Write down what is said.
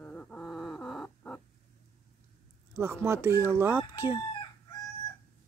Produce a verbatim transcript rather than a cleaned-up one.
Лохматые лапки.